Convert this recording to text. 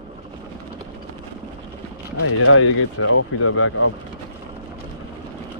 Ah ja, hier geht's ja auch wieder bergab.